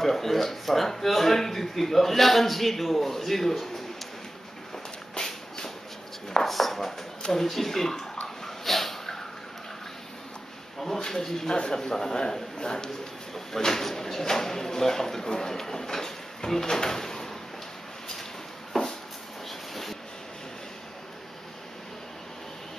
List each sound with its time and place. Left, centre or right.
0.0 s speech: centre
6.4 s speech: centre
8.6 s a sound: centre
11.0 s a man's voice: centre
18.7 s a sound: centre
19.7 s train: centre